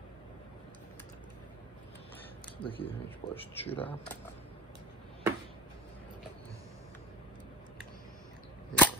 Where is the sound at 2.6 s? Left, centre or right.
Centre.